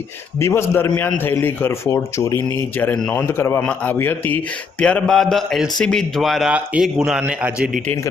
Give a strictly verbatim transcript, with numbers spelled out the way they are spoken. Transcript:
દિવસ દરમિયાન થયેલી ઘરફોડ ચોરીની જ્યારે નોંધ કરવામાં આવી હતી, ત્યારબાદ એલસીબી દ્વારા એ ગુનાને આજે ડિટેઇન.